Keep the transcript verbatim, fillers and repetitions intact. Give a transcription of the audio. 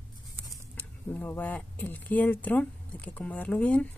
Luego va el fieltro, hay que acomodarlo bien.